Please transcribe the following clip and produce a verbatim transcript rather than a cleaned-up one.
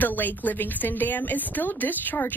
The Lake Livingston Dam is still discharging.